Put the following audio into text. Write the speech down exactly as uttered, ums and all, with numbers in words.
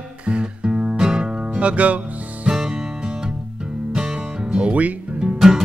A ghost. We.